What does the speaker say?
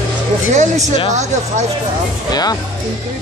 Gefährliche Lage pfeift er ab. Ja.